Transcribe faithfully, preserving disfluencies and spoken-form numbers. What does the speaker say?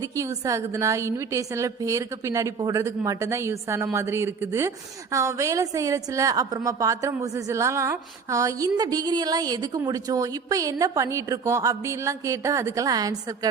எதுக்கு யூஸ் ஆகுதுன்னா, இன்விடேஷனில் பேருக்கு பின்னாடி போடுறதுக்கு மட்டும்தான் யூஸ் ஆன மாதிரி இருக்குது. வேலை செய்கிறச்சில அப்புறமா பாத்திரம் பூசச்செல்லாம் இந்த டிகிரியெல்லாம் எதுக்கு முடித்தோம், இப்போ என்ன பண்ணிட்டு இருக்கோம் அப்படின்லாம் கேட்டால் அதுக்கெல்லாம் ஆன்சர்.